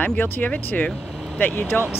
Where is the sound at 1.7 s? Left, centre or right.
Left.